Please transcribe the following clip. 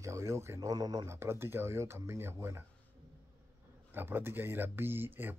Yo que no, no, no, la práctica de yo también es buena. La práctica de Irabí es